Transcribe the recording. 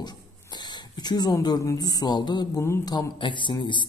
214-cü sualda bunun tam əksini istəyir.